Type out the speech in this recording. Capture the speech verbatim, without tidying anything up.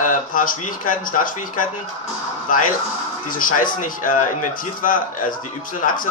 Ein paar Schwierigkeiten, Startschwierigkeiten, weil diese Scheiße nicht äh, inventiert war, also die Y-Achse.